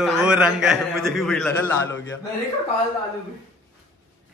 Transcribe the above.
वो रंग है, मुझे भी वही लगा लाल हो गया। मैंने कहा काल लाल हो गया।